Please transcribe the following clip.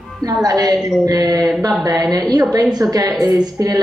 Non la vedo. Va bene, io penso che Spinella.